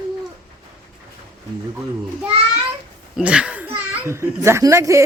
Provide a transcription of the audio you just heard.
যান নাকি?